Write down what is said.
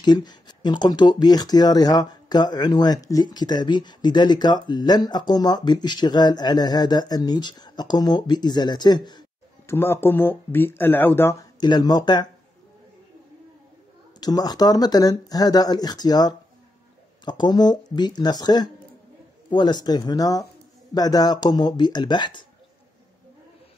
إن قمت باختيارها كعنوان لكتابي، لذلك لن أقوم بالاشتغال على هذا ال niche، أقوم بإزالته، ثم أقوم بالعودة إلى الموقع، ثم أختار مثلا هذا الاختيار، أقوم بنسخه ولصقه هنا، بعدها أقوم بالبحث.